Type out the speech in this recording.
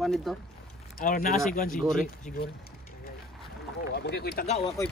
Dito. Ah, naa si Kwan si Gore. Siguro. Ako, wa ko'y taga, wa ko'y.